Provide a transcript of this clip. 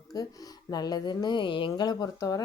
நல்லதுன்னு எங்களை பொறுத்தவரை.